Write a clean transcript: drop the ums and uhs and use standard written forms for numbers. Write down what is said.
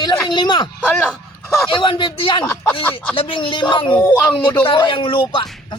15. Hala. Eh, 150 yan. Eh, 15 Kabuang mo doon. hektaryang lupa.